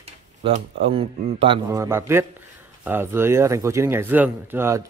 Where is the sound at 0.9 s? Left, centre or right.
Right.